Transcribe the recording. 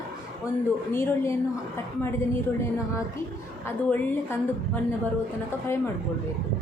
ಒಂದು ನೀರುಳ್ಳಿಯನ್ನು, ಕಟ್ ಮಾಡಿದ ನೀರುಳ್ಳಿಯನ್ನು ಹಾಕಿ ಅದು ಒಳ್ಳೆ ಕಂದು ಬಣ್ಣ ಬರುವ ತನಕ ಫ್ರೈ ಮಾಡಿಕೊಳ್ಬೇಕು.